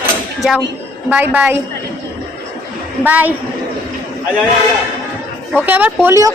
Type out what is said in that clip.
যাও, bye bye bye. ওকে আবার polio.